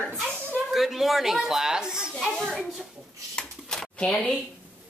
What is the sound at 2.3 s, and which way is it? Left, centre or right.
Speech, centre.